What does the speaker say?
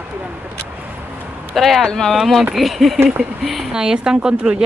Tres almas, vamos aquí. Ahí están construyendo.